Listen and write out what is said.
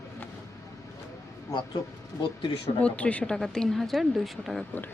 মাত্র 3200 টাকা। 3200 টাকা, 3200 টাকা করে।